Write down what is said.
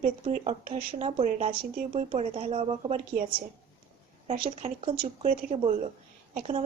প্রেতপুরীর অট্টহাস্য না পড়ে রাজনীতির বই পড়ে তাহলে অবাক হবার কী আছে? রাশেদ খানিকক্ষণ চুপ করে থেকে বলল, এখন।